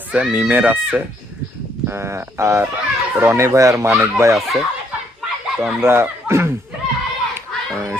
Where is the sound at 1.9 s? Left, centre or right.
Right.